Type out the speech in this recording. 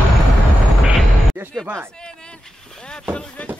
Deixa que vai. Você, né? É, pelo jeito.